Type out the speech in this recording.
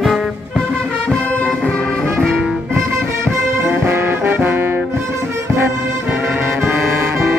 (no speech)